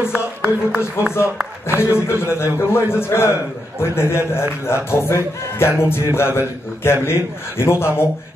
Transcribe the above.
فرصة، ما يفوتناش فرصة. تحية والله يجازيك. بغيت نهدي هاد ال trophée كاع الممثلين المغاربة كاملين، notamment.